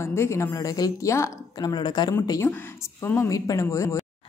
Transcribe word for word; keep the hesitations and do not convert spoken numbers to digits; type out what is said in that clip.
வந்து நம்மளோட ஹெல்த்தியாக நம்மளோட கருமுட்டையும் ஸ்பெர்மும் மீட் பண்ணும்போது.